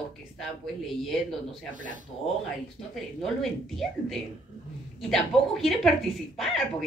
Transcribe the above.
Que están pues leyendo, no sé, a Platón, a Aristóteles, no lo entienden. Y tampoco quieren participar, porque